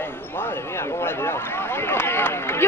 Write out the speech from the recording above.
Madre mía, cómo la ha tirado.